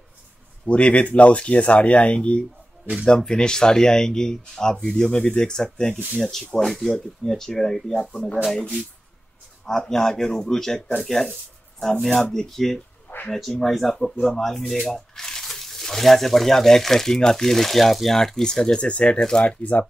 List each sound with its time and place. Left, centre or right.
0.7 s speech: left; by 8.1 s centre
9.7 s speech: centre
19.4 s speech: left